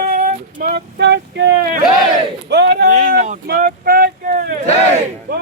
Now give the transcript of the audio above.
మాతా కే! Bharat మాతా కే!